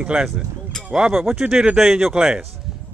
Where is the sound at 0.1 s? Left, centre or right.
Centre.